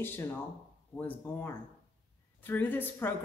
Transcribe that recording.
Was born. Through this program,